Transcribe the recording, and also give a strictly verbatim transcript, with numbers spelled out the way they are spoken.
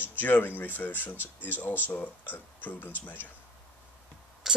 During refurbishment is also a prudent measure.